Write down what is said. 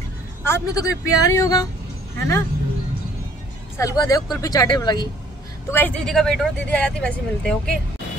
आपने तो कोई प्यार ही होगा, है ना। सलुआ देखो कुल्फी चाटे में लगी। तो गाइस दीदी का वेट और दीदी आ जाती वैसे मिलते हैं। ओके।